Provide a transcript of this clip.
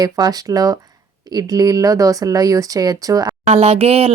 బ్రేక్ఫాస్ట్లో, ఇడ్లీల్లో, దోశల్లో యూస్ చేయొచ్చు. అలాగే.